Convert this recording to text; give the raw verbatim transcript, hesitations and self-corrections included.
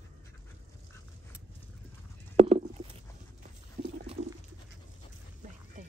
បេះទេ។